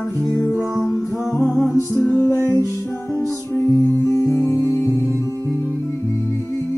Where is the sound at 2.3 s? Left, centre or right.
Left.